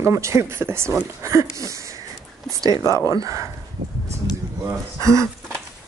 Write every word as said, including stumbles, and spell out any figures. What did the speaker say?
Got much hope for this one. Let's do that one. This one's even worse.